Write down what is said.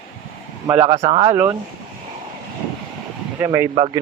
Malakas ang alon. Kasi may bagyo.